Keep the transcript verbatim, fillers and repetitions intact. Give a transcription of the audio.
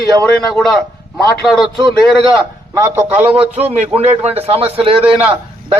ఎవరైనా కూడా మాట్లాడొచ్చు, నేరుగా నాతో కలవచ్చు. మీకు ఉండేటువంటి సమస్యలు ఏదైనా.